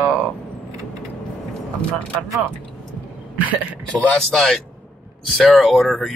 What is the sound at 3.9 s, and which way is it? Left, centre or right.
Speech, centre.